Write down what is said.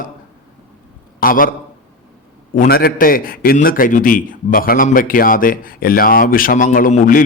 അവർ ഉണരട്ടെ എന്ന് കരുതി ബഹളം വയ്ക്കാതെ എല്ലാ വിഷമങ്ങളും ഉള്ളിൽ.